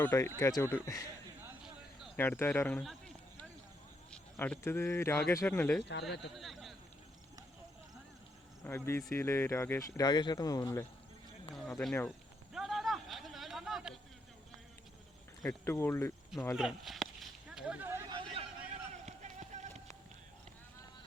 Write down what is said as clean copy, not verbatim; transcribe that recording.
ഔട്ടായി, catch out. ഞാൻ അടുത്ത ആരാ ഇറങ്ങണത്? അടുത്തത് രാകേഷ് ചേട്ടനല്ലേ? IBCയിലെ രാകേഷ് ചേട്ടൻ തോന്നുന്നല്ലേ? ആ, അതന്നെയാവും. 8 ബോളിൽ 4 റൺ.